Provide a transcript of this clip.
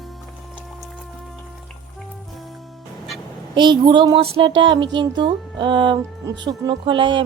এই গুঁড়ো মশলাটা আমি কিন্তু শুকনো খোলায়।